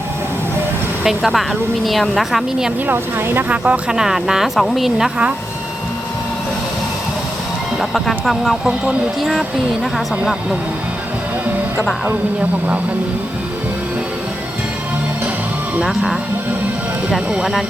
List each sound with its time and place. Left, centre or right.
1.0 s speech: centre
2.8 s speech: right
3.5 s speech: right; by 5.1 s centre
7.8 s speech: centre
15.8 s speech: centre